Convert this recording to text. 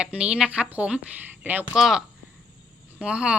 บนี้นะครับผมแล้วก็ หัวหอ